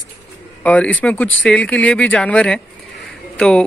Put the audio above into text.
और इसमें कुछ सेल के लिए भी जानवर हैं, तो।